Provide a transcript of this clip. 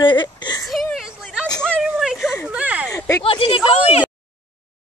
Seriously, that's why I didn't want to go from there. What did it go in?